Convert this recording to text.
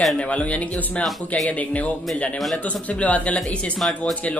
करने वाला हूँ, यानी कि उसमें आपको क्या क्या देखने को मिल जाने वाला है। तो सबसे पहले बात कर लेते हैं इस स्मार्ट वॉच के।